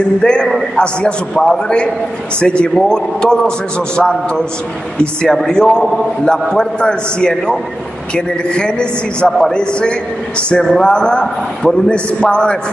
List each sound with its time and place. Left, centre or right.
0.2 s a man's voice: centre
2.4 s a man's voice: left
5.2 s a man's voice: centre